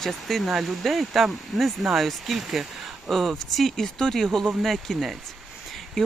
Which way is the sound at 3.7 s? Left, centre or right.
Centre.